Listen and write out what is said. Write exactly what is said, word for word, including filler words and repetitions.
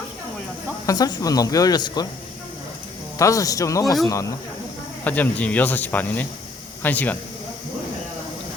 걸렸어? 한 삼십 분 넘게 걸렸을걸? 다섯 시 좀 넘어서 나왔나? 하지만 지금 여섯 시 반이네. 한 시간.